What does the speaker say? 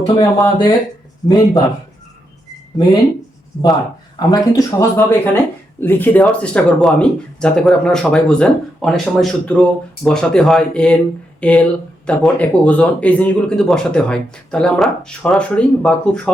প্রথমে আমাদের মেইন বার আমরা কিন্তু সহজভাবে এখানে লিখে দেওয়ার চেষ্টা করব আমি, যাতে করে আপনারা সবাই বোঝেন। অনেক সময় সূত্র বসাতে হয়, এন, এল, তারপর একক ওজন, এই জিনিসগুলো কিন্তু বসাতে হয়। তাহলে আমরা সরাসরি বা খুব